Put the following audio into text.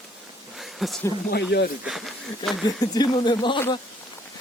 Знімай Ярика. Як бензину не надо.